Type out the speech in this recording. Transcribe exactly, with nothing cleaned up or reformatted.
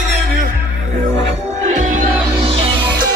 Give you.